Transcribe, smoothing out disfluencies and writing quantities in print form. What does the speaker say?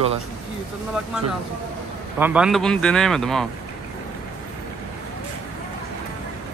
Çok iyi. Tadına bakman lazım. Ben de bunu deneyemedim ha.